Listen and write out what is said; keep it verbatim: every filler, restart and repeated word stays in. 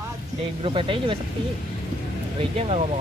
Di grup P T I juga sepi. Gereja nggak ngomong.